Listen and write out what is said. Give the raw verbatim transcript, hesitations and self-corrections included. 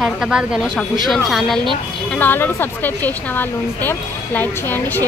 Khairatabad Ganesh official ఛానల్ని. And already subscribe చేసిన వాళ్ళు ఉంటే లైక్ చేయండి, షేర్.